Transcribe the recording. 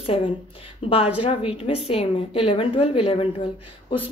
7। बाजरा wheat में same है, 11 12 11 12।